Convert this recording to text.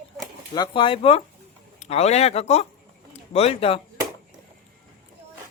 લખવા આપ્યો? આવડે હે કકો? બોલ તો.